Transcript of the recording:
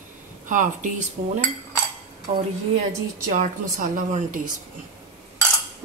Half tea spoon है। और ये है जी चाट मसाला 1 टीस्पून।